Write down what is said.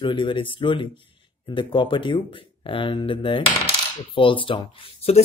Slowly, very slowly in the copper tube, and in the end it falls down. So